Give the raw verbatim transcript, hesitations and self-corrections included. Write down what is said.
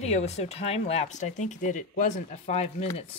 Video was so time-lapsed, I think that it wasn't a five minutes.